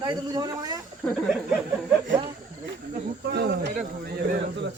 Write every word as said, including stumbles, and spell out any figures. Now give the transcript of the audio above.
গাড়িতে লুজ হবে না মানে? এটা ঘুরিয়ে দে।